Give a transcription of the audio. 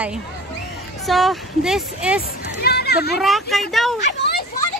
So, this is the Boracay daw.